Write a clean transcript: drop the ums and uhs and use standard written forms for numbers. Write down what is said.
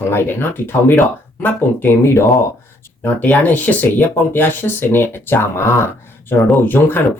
င်လိုက်တယ်နော်။တည်ထောင်ပြီးတော့မှတ်ပုံတင်ပြီးတော့နော်180ရက်ပေါင်း180နဲ့အကြာမှာကျွန်တော်တို့ရုံးခန်းကို